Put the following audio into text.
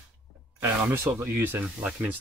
I'm just sort of using like an